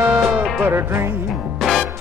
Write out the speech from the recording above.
But a dream.